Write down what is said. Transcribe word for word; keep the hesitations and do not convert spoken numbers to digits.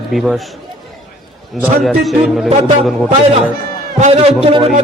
বিভাস দা যাচ্ছে এমএলএ উদ্বোধন করতে খেলার। কিছুক্ষণ পরেই।